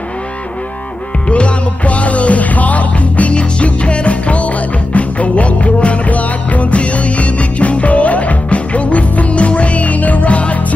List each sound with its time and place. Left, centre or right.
1.3 s music: left